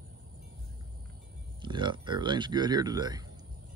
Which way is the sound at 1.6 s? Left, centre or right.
Centre.